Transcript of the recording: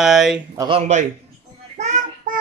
Akong bye.